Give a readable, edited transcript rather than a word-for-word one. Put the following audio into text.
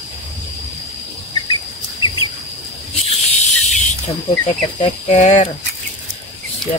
Campur ceker-ceker. Siap.